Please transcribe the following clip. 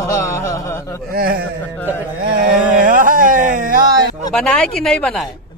बनाए कि नहीं बनाए?